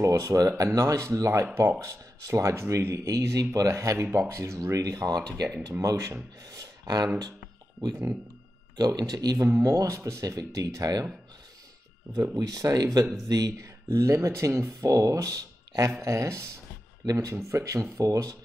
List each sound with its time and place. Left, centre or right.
0.0 s speech: right
6.5 s a sound: right
8.7 s speech: right
9.5 s speech: right
12.2 s speech: right
13.8 s speech: right
16.0 s speech: right